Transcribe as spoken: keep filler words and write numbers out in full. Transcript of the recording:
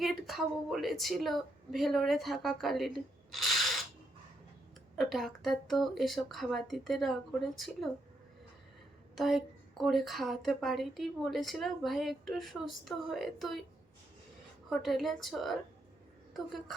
খাবো বলেছিল ভেলোরে থাকাকালীন। ডাক্তার তো এসব খাবার দিতে না করেছিল, তাই করে খাওয়াতে পারিনি। বলেছিলাম ভাই একটু সুস্থ হয়ে তুই হোটেলে চল, তোকে।